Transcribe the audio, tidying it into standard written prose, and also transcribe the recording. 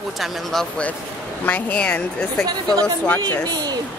Which I'm in love with. My hand is like full of swatches.